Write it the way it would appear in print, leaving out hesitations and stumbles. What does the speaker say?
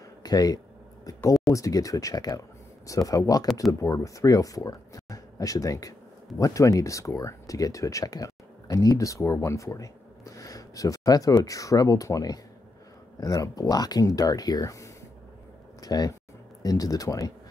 Okay, the goal is to get to a checkout. So if I walk up to the board with 304, I should think, what do I need to score to get to a checkout? I need to score 140. So if I throw a treble 20 and then a blocking dart here, okay, into the 20.